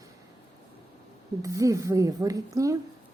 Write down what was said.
Дві виворітні.